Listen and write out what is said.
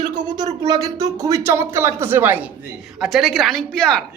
কবুতরগুলো কিন্তু খুবই চমৎকার লাগতেছে ভাই। জি। আচ্ছা, এটা কি রানিং পিয়ার?